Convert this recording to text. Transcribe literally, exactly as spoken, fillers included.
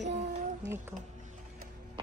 Nico.